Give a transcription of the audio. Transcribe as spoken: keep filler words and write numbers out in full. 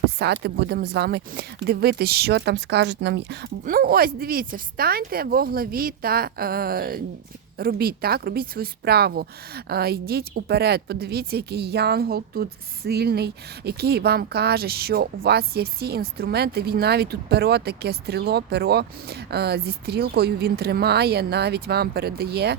Писати, будемо з вами дивитися, що там скажуть нам. Ну, ось, дивіться, встаньте во главі та е, робіть, так, робіть свою справу, е, йдіть уперед, подивіться, який янгол тут сильний, який вам каже, що у вас є всі інструменти, він навіть тут перо таке, стріло, перо е, зі стрілкою він тримає, навіть вам передає.